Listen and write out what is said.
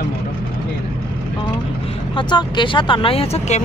Họ cho cái sao tao nói cho cái.